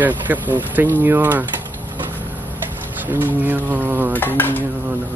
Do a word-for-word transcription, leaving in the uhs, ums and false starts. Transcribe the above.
Các trái nho, trái nho, trái nho.